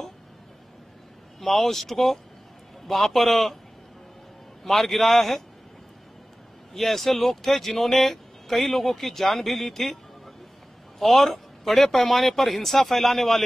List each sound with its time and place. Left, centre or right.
1.4 s a man's voice: centre
4.6 s speech: centre
6.7 s speech: centre